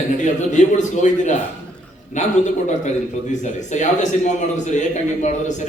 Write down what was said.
ನಡೆಯೋದು. ನೀವುಗಳು ಸ್ಲೋ ಇದ್ದೀರಾ, ನಾನು ಮುಂದೆ ಕೊಟ್ಟಾಗ್ತಾ ಇದ್ದೀನಿ ಪ್ರತಿ ಸರಿ. ಸೊ ಯಾವುದೇ ಸಿನಿಮಾ ಮಾಡಿದ್ರು ಸರಿ, ಏಕಾಂಗಿ ಮಾಡಿದ್ರು ಸರಿ.